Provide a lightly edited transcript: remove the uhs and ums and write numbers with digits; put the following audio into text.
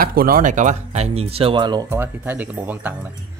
Của nó này các bác, hãy nhìn sơ qua lộ các bác thì thấy được cái bộ vân tầng này.